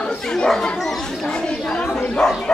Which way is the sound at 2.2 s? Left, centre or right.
Centre.